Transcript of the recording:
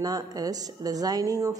Is designing of